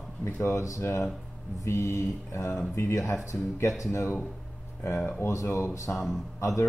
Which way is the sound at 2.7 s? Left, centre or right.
Left.